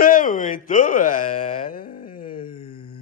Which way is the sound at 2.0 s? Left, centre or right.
Left.